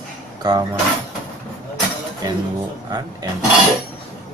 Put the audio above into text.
Comma NO and N.